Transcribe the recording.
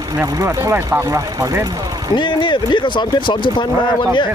แนวเลือดเท่าไรตังค์ละขอเล่น นี่ก็สอนเพชรสอนสุพรรณมาวันเนี้ย